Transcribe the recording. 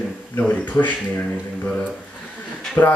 Nobody pushed me or anything, but.